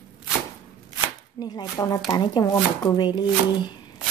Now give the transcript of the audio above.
Nej hlais tau no tas nej coj mus ua microwave li.